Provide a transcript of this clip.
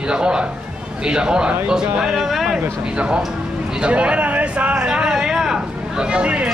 20块来，20块来，20块，20块，20块来，三个啊。